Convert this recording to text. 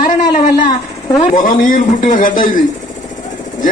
కారణాల వల్ల మహనీయులు పుట్టిన గడ్డ ఇది.